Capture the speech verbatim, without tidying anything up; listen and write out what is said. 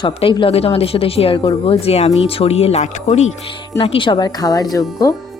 সবটাই ভ্লগে তোমাদের সাথে শেয়ার করব যে আমি ছড়িয়ে লাট করি নাকি সবার খাওয়ার যোগ্য।